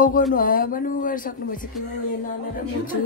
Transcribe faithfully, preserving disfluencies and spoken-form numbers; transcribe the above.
गर्नु पनि उ गरिसक्नु भइसक्यो। नाना र म छु।